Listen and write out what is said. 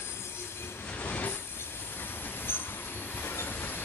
(no speech)